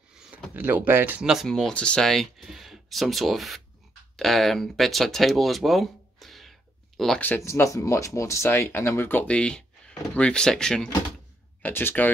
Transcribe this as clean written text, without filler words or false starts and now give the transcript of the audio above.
A little bed, nothing more to say. Some sort of bedside table as well. Like I said, there's nothing much more to say. And then we've got the roof section that just goes.